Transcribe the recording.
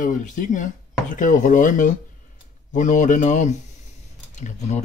Hvor elastikken er, og så kan jeg jo holde øje med, hvornår den arm, eller hvornår.